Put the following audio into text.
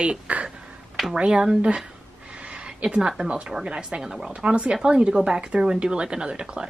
Like brand. It's not the most organized thing in the world. Honestly, I probably need to go back through and do like another declutter.